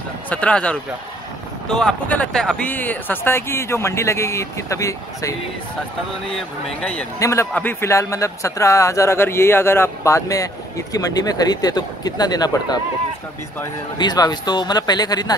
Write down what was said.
17,000 रुपया. तो आपको क्या लगता है, अभी सस्ता है कि जो मंडी लगेगी ईद की तभी सही है? सस्ता तो नहीं है, महंगा ही है अभी. नहीं, मतलब अभी फिलहाल मतलब 17,000 अगर ये अगर आप बाद में ईद की मंडी में खरीदते तो कितना देना पड़ता आपको? उसका 20-22 हजार. 20-22. तो मतलब पहले खरीदना.